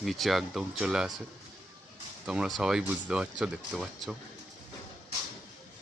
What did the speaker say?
নিচে একদম চলে আসে। তোমরা সবাই বুঝতে পারছো, দেখতে পাচ্ছ।